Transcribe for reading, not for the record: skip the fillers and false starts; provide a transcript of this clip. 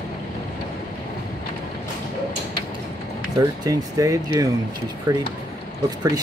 13th day of June. She's pretty, looks pretty